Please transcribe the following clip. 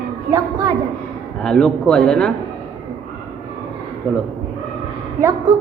লক্ষ হাজার। হ্যাঁ, লক্ষ হাজার, তাই না? চলো। লক্ষ।